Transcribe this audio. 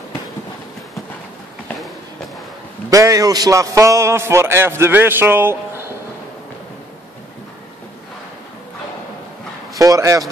B hoefslag volgen voor F de wissel. Voor F.